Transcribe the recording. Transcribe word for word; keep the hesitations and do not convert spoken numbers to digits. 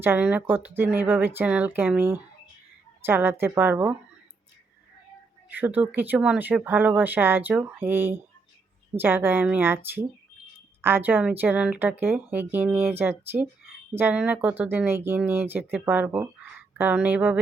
জানি না কতদিন এইভাবে চ্যানেলকে আমি চালাতে পারবো। শুধু কিছু মানুষের ভালোবাসা আজও এই জায়গায় আমি আছি, আজও আমি চ্যানেলটাকে এগিয়ে নিয়ে যাচ্ছি। জানি না কতদিন এগিয়ে নিয়ে যেতে পারবো, কারণ এইভাবে।